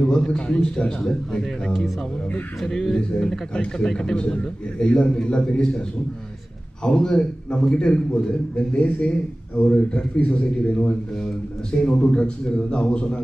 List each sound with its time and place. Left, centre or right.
0.0 s a man's voice: centre
2.6 s a man's voice: centre